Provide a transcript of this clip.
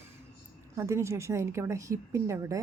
അതിനുശേഷം എനിക്കവിടെ ഹിപ്പിന്റെ അവിടെ.